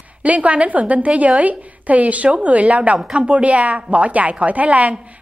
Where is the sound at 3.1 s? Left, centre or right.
Right.